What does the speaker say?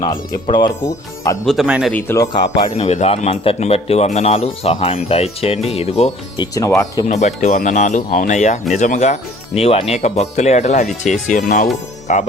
ఇప్పటి వరకు అద్భుతమైన రీతిలో కాపాడిన విధానం అంతటిని బట్టి వందనాలు. సహాయం దయచేయండి. ఇదిగో ఇచ్చిన వాక్యంను బట్టి వందనాలు. అవునయ్యా, నిజముగా నీవు అనేక భక్తుల ఎడల అది చేసి ఉన్నావు. కాబట్టి.